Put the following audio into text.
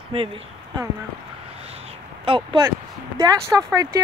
Maybe. I don't know. Oh, but that stuff right there.